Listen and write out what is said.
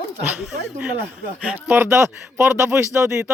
Sabi ko, ay doon na lang. For the boys daw dito.